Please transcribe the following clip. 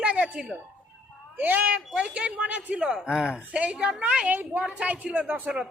লেগেছিল, এ কৈকেয়ীর মনে ছিল, হ্যাঁ। সেই জন্য এই বর চাইছিল দশরথ।